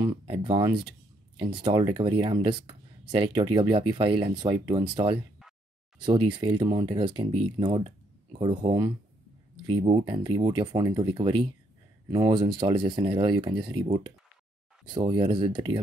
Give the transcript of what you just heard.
Advanced, install recovery RAM disk, select your TWRP file and swipe to install. So these fail to mount errors can be ignored. Go to home, reboot and reboot your phone into recovery. No install is just an error, you can just reboot. So here is it, the